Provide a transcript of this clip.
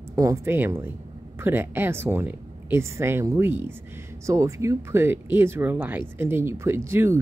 On family, put an S on it, it's families. So if you put Israelites and then you put Jews.